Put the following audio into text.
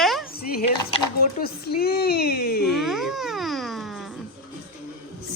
She helps me go to sleep.